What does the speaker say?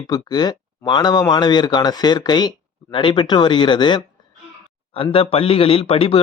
படிப்புக்கு மாணவ மாணவியருக்கான சேர்க்கை நடைபெற்று வருகிறது. அந்த பள்ளிகளில் படிப்பு.